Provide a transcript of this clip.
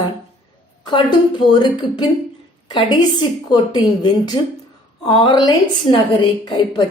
கடும் போருக்கு பின் கடைசி கோட்டையும் வென்று ஆர்லைன்ஸ் நகரை கைப்பற்றினார்.